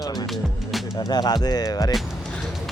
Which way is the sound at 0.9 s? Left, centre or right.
Left.